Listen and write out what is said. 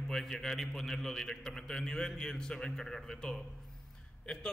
Puedes llegar y ponerlo directamente de nivel y él se va a encargar de todo. Esto.